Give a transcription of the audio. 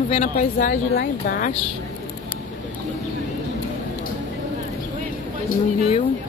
Vendo a paisagem lá embaixo, no rio.